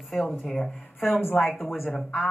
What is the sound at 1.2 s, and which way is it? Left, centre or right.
Speech, left.